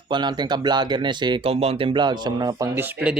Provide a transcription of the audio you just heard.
Pa natin ka-vlogger ni si Compound Vlog sa mga pang-display.